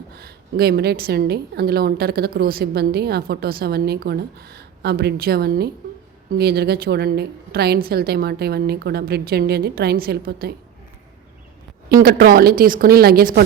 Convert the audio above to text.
ఇంకా ఎమిరేట్స్ అండి, అందులో ఉంటారు కదా క్రూ సిబ్బంది, ఆ ఫొటోస్ అవన్నీ కూడా, ఆ బ్రిడ్జ్ అవన్నీ. ఇంకా ఎదురుగా చూడండి ట్రైన్స్ వెళ్తాయి అన్నమాట. ఇవన్నీ కూడా బ్రిడ్జ్ అండి, అది ట్రైన్స్ వెళ్ళిపోతాయి. ఇంకా ట్రాలీ తీసుకుని లగేజ్.